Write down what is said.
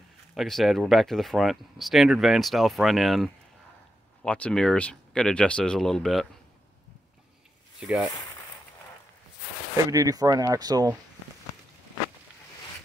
Like I said, we're back to the front. Standard van style front end. Lots of mirrors. Got to adjust those a little bit. So you got heavy duty front axle.